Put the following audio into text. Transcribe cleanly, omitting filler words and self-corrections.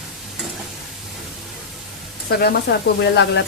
सगळा मसाला कोबीला लागला.